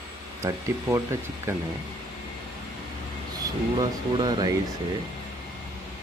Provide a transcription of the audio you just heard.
தட்டி போட்ட சிக்கனு, சூடாக சூடாக ரைஸு.